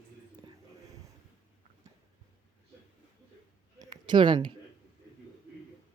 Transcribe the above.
చూడండి.